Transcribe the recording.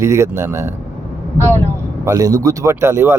తెలియదు కదా నాన్న. అవునవును. వాళ్ళు ఎందుకు గుర్తుపట్టాలి? వాళ్ళు.